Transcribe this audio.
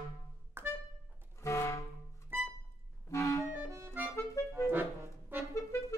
(no speech)